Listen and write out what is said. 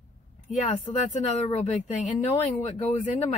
Yeah, so that's another real big thing. And knowing what goes into my